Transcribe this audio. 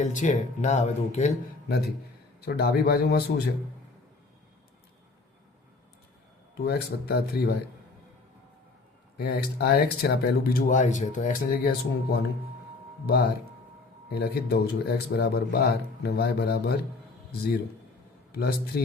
છે, ના આવે તો ઉકેલ નથી. તો ડાબી બાજુમાં શું છે? ટુ એક્સ વત્તા થ્રી વાય. અહીંયા એક્સ, આ એક્સ છે ને આ પહેલું બીજું વાય છે, તો એક્સની જગ્યાએ શું મૂકવાનું? 12. અહીં લખી જ દઉં છું, એક્સ બરાબર 12 અને વાય બરાબર 0, પ્લસ થ્રી.